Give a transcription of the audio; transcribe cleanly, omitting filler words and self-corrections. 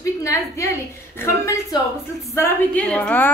بيت النعاس ديالي، خملته، غسلت الزرابي ديالي.